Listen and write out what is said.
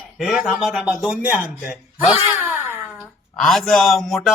हे थांबा थांबा, दोन्ही हाणतंय बस. आज मोठा.